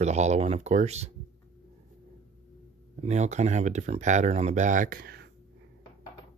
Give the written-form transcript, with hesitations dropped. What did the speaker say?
For the hollow one, of course. And they all kind of have a different pattern on the back.